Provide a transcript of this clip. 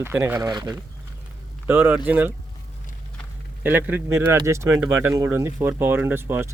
చూస్తేనే కనబడుతుంది. Door original, electric mirror adjustment button కూడా ఉంది. Four power Windows, power.